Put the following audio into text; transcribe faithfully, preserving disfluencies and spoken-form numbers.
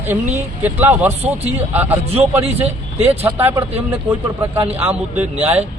એમની કેટલા વર્ષોથી અ- અરજીઓ પડી છે, તે છતાંય પણ તેમને કોઈ પણ પ્રકારની આ મુદ્દે ન્યાય.